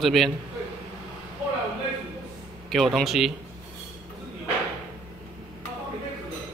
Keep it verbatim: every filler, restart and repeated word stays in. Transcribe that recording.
这边，给我东西。